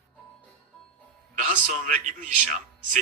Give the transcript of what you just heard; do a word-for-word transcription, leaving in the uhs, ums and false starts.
Daha sonra İbn Hişam,